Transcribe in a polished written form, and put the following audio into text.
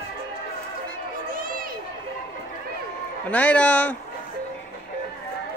Anaira.